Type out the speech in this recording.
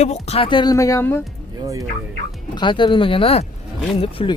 Bu qaytarilmaganmi? Yo'q. Qaytarilmagan, ha? Endi puli.